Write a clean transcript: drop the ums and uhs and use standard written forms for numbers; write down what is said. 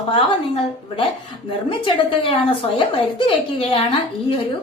സ്വഭാവം നിങ്ങൾ ഇവിടെ നിർമ്മിച്ചെടുക്കുകയാണ്, സ്വയം വരുത്തി വെക്കുകയാണ് ഈ ഒരു.